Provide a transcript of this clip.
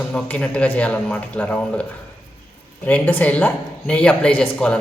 నొక్కినట్టుగా చేయాలన్నమాట. ఇట్లా రౌండ్గా రెండు సైడ్ల నెయ్యి అప్లై చేసుకోవాలి.